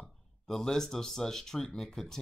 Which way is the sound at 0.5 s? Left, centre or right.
Centre.